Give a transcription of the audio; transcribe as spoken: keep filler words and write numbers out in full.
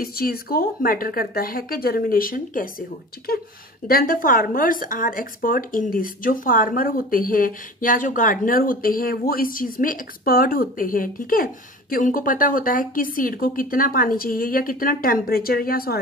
इस चीज को मैटर करता है कि जर्मिनेशन कैसे हो, ठीक है। Then the farmers are expert in this. जो फार्मर होते हैं या जो गार्डनर होते हैं वो इस चीज में एक्सपर्ट होते हैं, ठीक है, कि उनको पता होता है किस सीड को कितना पानी चाहिए या कितना टेम्परेचर या।